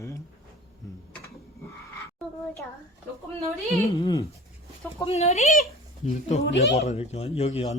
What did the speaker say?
소꿈놀이? 응. 소꿉놀이? 이제 또 얘 봐라, 여기.